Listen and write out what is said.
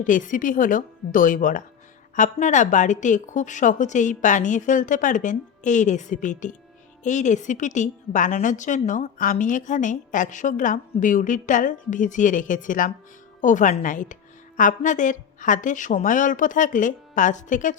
Recipe হলো দই বড়া। আপনারা বাড়িতে খুব সহজেই বানিয়ে ফেলতে পারবেন এই রেসিপিটি। এই রেসিপিটি বানানোর জন্য আমি এখানে 100 গ্রাম বিউলির ডাল ভিজিয়ে রেখেছিলাম ওভারনাইট। আপনাদের হাতে সময় অল্প থাকলে 5 থেকে